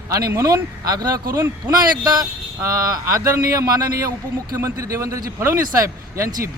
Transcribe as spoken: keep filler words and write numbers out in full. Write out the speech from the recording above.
आणि म्हणून आग्रह करून पुन्हा एकदा अ, आदरणीय माननीय उपमुख्यमंत्री देवेंद्रजी फडणवीस साहेब यांची.